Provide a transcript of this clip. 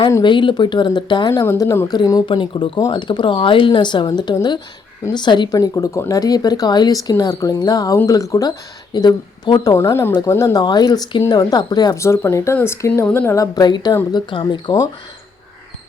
வெயிலில் போயிட்டு வர அந்த டேனை வந்து நமக்கு ரிமூவ் பண்ணி கொடுக்கும். அதுக்கப்புறம் ஆயில்னஸை வந்துட்டு வந்து வந்து சரி பண்ணி கொடுக்கும். நிறைய பேருக்கு ஆயிலி ஸ்கின்னாக இருக்கும் இல்லைங்களா, அவங்களுக்கு கூட இது போட்டோன்னா நம்மளுக்கு வந்து அந்த ஆயில் ஸ்கின்னை வந்து அப்படியே அப்சர்வ் பண்ணிவிட்டு அந்த ஸ்கின்னை வந்து நல்லா பிரைட்டாக நம்மளுக்கு காமிக்கும்.